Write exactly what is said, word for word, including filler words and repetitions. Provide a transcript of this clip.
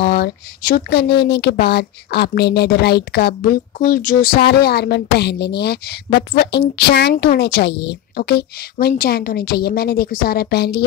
और शूट कर लेने के बाद आपने नेदरराइट का बिल्कुल जो सारे आर्मर पहन लेने हैं, बट वो इंचैंट होने चाहिए। ओके, वो इंचैंट होने चाहिए। मैंने देखो सारा पहन लिया।